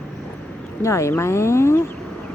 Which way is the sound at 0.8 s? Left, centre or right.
Left.